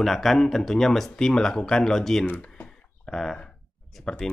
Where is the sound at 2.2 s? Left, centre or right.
Left.